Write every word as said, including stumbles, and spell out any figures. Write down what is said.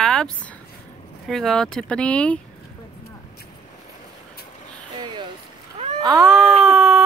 Here you go, Tiffany. There he goes. Oh.